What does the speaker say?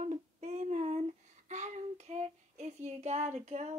To be mine. I don't care if you gotta go.